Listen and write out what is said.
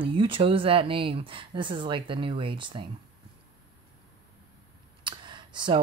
You chose that name. This is like the new age thing. So.